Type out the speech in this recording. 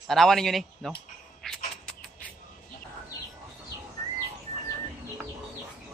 Tanawan ninyo ni, no?